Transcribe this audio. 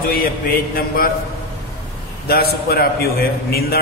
જોઈએ, page number 10 ઉપર આપ્યું છે, નીંદણ.